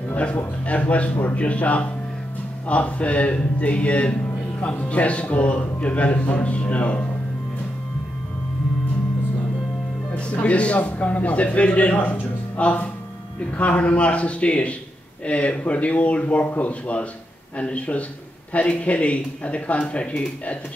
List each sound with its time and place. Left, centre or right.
0.1 s a sound: left
0.7 s speech: left
10.1 s speech: left